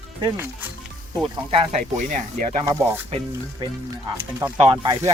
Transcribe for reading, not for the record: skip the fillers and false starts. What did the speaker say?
ซึ่ง สูตรของการใส่ปุ๋ยเนี่ยเดี๋ยวจะมาบอกเป็น ตอนๆไปเพื่อ